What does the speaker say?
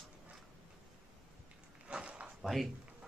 भाइ।